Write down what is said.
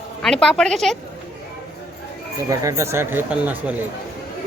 आणि पापड कसे आहेत? ते बटाटा 60, हे 50वाले आहेत.